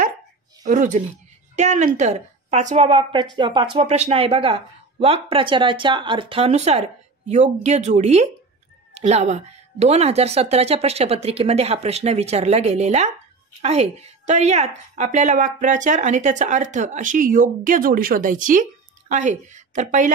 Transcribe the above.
रुजणे. त्यानंतर पाचवा प्रश्न आहे बघा, वाक्प्रचाराच्या अर्थानुसार योग्य जोडी लावा. 2017च्या प्रश्नपत्रिकेमध्ये हा प्रश्न विचारला गेलेला आहे. तर यात आपल्याला वाक्प्रचार आणि त्याचा अर्थ अशी योग्य जोडी शोधायची आहे. तर पहिला